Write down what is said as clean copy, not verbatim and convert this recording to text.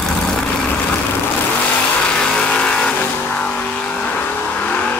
(no speech)